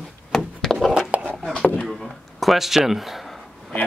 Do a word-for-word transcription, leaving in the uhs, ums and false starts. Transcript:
I have a few of them. Question.